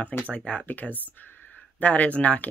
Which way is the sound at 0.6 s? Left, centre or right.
Left.